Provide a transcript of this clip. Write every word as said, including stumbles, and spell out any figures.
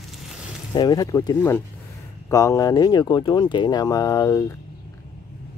Theo ý thích của chính mình. Còn nếu như cô chú anh chị nào mà